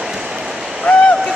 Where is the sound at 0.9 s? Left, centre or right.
Centre.